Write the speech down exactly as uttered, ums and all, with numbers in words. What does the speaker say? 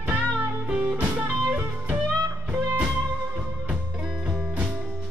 (no speech)